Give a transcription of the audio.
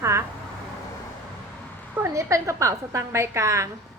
คะ ส่วนนี้เป็นกระเป๋าสตางค์ใบกลาง